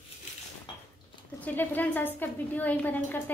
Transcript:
तो चलिए फ्रेंड्स, आज का वीडियो यहीं पर एंड करते हैं।